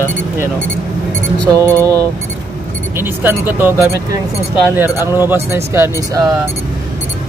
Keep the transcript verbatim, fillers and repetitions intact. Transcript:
Ayan o. So, in-scan ko to gamit ko yung scanner. Ang lumabas na scan is uh,